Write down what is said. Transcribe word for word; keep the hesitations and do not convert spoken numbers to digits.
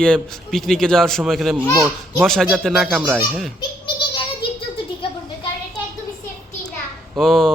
পিকনিকে যাওয়ার সময় এখানে ম- মশাই যাতে না কামড়ায়। হ্যাঁ, পিকনিকে গেলে জীবজন্তু ঢুকে পড়বে, কারণ এটা একদমই সেফটি না। ও।